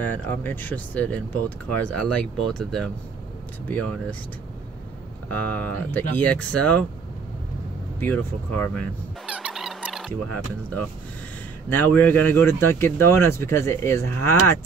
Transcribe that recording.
And I'm interested in both cars. I like both of them, to be honest. The EXL, beautiful car, man. See what happens though. Now we are gonna go to Dunkin' Donuts because it is hot.